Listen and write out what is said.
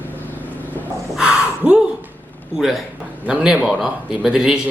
ဟူးပူတယ်။2မိနစ်ပေါ့နော်ဒီ meditation။